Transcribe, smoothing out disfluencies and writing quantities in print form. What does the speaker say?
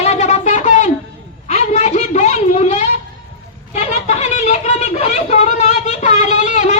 याला जबाबदार कोण? आज माझी दोन मुलं, त्यांना तहाने लेकरं मी घरी सोडून आज इथं आलेली आहे.